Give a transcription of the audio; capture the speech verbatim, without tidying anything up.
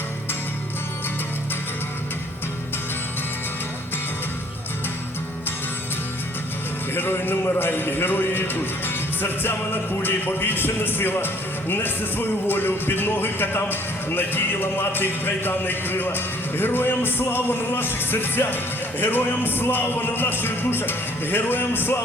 Герої не вмирають, герої йдуть серцями на кулі, бо більше не сила нести свою волю під ноги катам, надії ламати кайдани крила. Героям слава на наших серцях, героям слава на наших душах, героям слава.